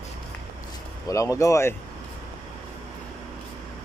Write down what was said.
Walang magawa eh.